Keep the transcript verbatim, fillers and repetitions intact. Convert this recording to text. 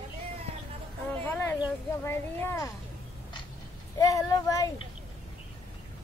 আমার ভালো আজকে বাইরিয়া। এ হ্যালো ভাই।